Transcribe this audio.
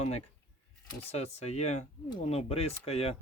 Усе це є, і воно бризкає.